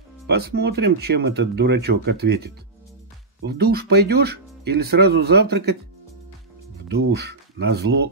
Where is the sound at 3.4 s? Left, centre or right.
Right.